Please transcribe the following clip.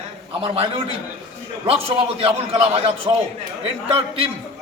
আমার minority block সভাপতি আবুল কালাম আজাদ সহ এন্টার টিম।